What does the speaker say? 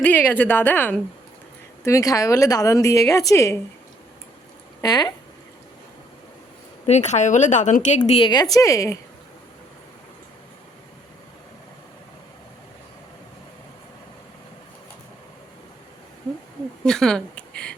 দিয়ে গেছে দাদান? তুমি খাবে বলে দাদান দিয়ে গেছে? হ্যাঁ, তুমি খাবে বলে দাদান কেক দিয়ে গেছে?